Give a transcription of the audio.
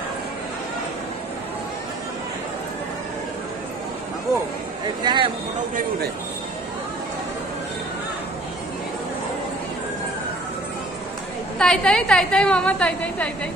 Tai tai tai tai mama tai tai tai tai.